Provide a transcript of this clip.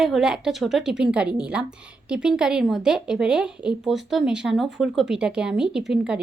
হলো একটা ছোটো টিফিন কারি নিলাম। টিফিন কারির মধ্যে এবারে এই পোস্ত মেশানো ফুলকপিটাকে আমি টিফিন কারি।